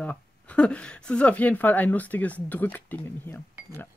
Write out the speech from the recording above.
Es ist auf jeden Fall ein lustiges Drückdingen hier. Ja.